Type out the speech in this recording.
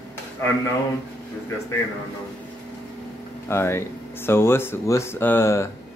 Unknown. Just gotta stay in the unknown. All right. So what's